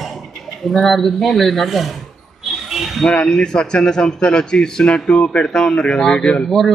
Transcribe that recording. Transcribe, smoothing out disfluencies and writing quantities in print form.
ఉన్ననాడు తింటున్నాం, లేనినాడు తింటున్నాం. మరి అన్ని స్వచ్ఛంద సంస్థలు వచ్చి ఇస్తున్నట్టు పెడతా ఉన్నారు కదా వీడియోలు. ఎవ్వరు.